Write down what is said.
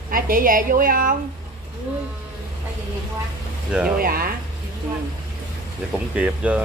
Hai chị về vui không? Vui. Ta về ngày hôm qua. Dạ. Vui hả? Vậy cũng kịp cho.